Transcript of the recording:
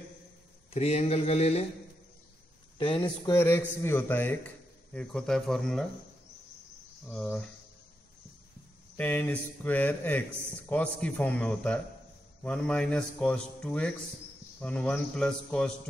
Three angle का ले लें, tan square x भी होता है, एक होता है formula tan square x, cos की फॉर्म में होता है, 1 minus cos 2x 1 plus cos.